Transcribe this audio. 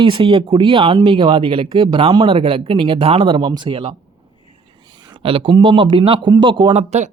செய்யக்கூடிய ஆன்மீகவாதிகளுக்கு, பிராமணர்களுக்கு நீங்கள் தான தர்மம் செய்யலாம். அதில் கும்பம் அப்படின்னா கும்ப கோணத்தை